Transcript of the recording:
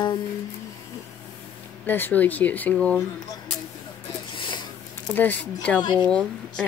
This really cute single. This double. It